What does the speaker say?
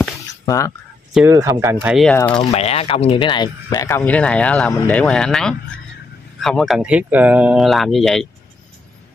Đó, chứ không cần phải bẻ cong như thế này. Bẻ cong như thế này là mình để ngoài ánh nắng, không có cần thiết làm như vậy.